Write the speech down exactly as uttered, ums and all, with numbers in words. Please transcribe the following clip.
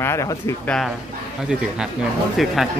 มาเดี๋ยวเขาถือด่า เขาจะถือหักเงิน เขาถือหัก